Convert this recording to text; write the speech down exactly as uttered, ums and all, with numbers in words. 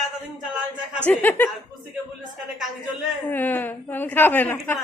এতদিন চালান চা খাবে, আর খুশিকে বলিস কানে কাং জ্বলে। হ্যাঁ, তখন খাবে না।